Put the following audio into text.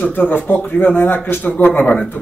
В покрива на една къща в Горна баня.